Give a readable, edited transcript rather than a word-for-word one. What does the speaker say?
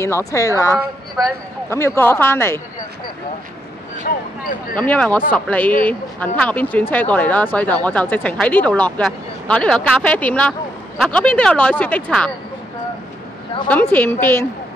落車㗎，咁要過翻嚟。咁因為我十里銀灘嗰邊轉車過嚟啦，所以我就直情喺呢度落嘅。嗱，呢度有咖啡店啦，嗱，嗰邊都有奈雪的茶。咁前邊。